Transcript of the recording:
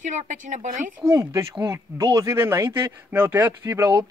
Pe cine bănuiți? Cum? Deci cu 2 zile înainte ne-au tăiat fibra optică.